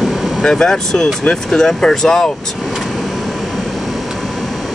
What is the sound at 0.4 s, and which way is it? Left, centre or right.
Speech, centre.